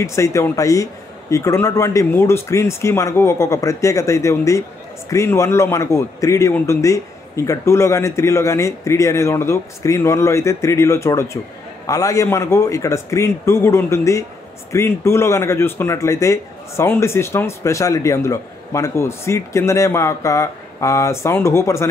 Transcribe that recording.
Seats అయితే ఉంటాయి. ఇక్కడ ఉన్నటువంటి మూడు స్క్రీన్స్కి మనకు ఒక్కొక్క ప్రత్యేకత అయితే ఉంది. స్క్రీన్ 1లో మనకు 3D ఉంటుంది. ఇంకా 2లో కానీ 3లో కానీ 3D అనేది ఉండదు. స్క్రీన్ 1లో అయితే 3Dలో చూడొచ్చు. అలాగే మనకు ఇక్కడ స్క్రీన్ 2 కూడా ఉంటుంది. స్క్రీన్ 2లో కనుక చూసుకున్నట్లయితే sound system speciality, అందులో మనకు సీట్ కిందనే మా యొక్క సౌండ్ హూపర్స్.